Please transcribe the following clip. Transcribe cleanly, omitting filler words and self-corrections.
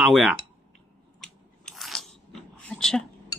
阿伟啊，来吃。